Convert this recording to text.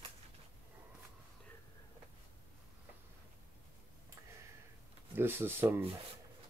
This is some